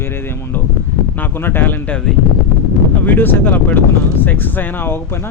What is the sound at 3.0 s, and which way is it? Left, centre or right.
Speech, left.